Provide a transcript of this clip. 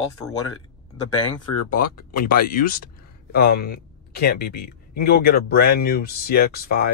For the bang for your buck when you buy it used, can't be beat. You can go get a brand new CX-5.